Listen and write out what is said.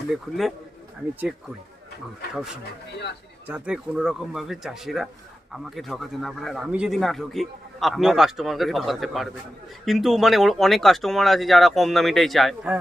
খুলে খুলে আমি চেক করি গুড় সবসময়, যাতে কোনো রকমভাবে চাষিরা আমাকে ঠকাতে না পারে। আর আমি যদি না ঠকি, আপনিও কাস্টমারকে ঠকাতে পারবেন। কিন্তু মানে অনেক কাস্টমার আছে যারা কম দামিটাই চায়। হ্যাঁ।